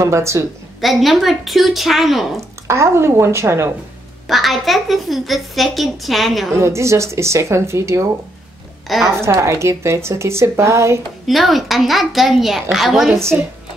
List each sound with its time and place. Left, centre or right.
0.0 s a woman's voice: right
0.7 s a woman's voice: centre
2.7 s a woman's voice: right
4.3 s a woman's voice: centre
6.5 s a woman's voice: right
8.8 s a woman's voice: centre
9.2 s a woman's voice: right
11.2 s a woman's voice: centre